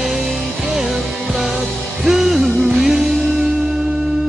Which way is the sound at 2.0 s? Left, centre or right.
Right.